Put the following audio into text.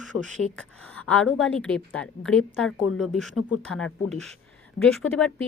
শেখ আরব আলী গ্রেপ্তার করল বিষ্ণুপুর থানার পুলিশ। বৃহস্পতিবার।